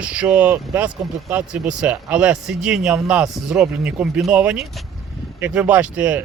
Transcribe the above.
Що без комплектації Bose. Але сидіння в нас зроблені комбіновані. Як ви бачите,